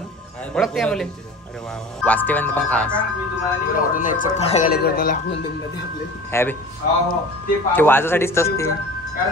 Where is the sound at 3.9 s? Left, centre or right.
Left.